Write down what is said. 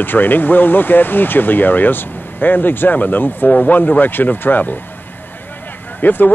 Training will look at each of the areas and examine them for one direction of travel. If the